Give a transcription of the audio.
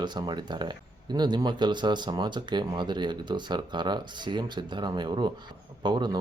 ಕೆಲಸ ಮಾಡಿದ್ದಾರೆ. ಇನ್ನು ನಿಮ್ಮ ಕೆಲಸ ಸಮಾಜಕ್ಕೆ ಮಾದರಿಯಾಗಿದ್ದು, ಸರ್ಕಾರ, ಸಿಎಂ ಸಿದ್ದರಾಮಯ್ಯ ಅವರು ಪೌರ.